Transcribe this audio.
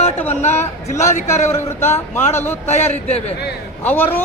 ಹೋರಾಟವನ್ನ ಜಿಲ್ಲಾಧಿಕಾರಿಯವರ ವಿರುದ್ಧ ಮಾಡಲು ತಯಾರಿದ್ದೇವೆ. ಅವರು.